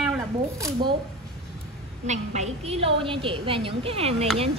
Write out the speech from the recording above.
Là 44, nặng 7 kg nha chị. Và những cái hàng này nha anh.